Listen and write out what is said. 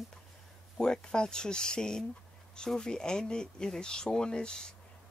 Burg war zu sehen, so wie eine ihres Sohnes.